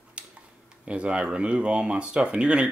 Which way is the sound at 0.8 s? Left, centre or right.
Centre.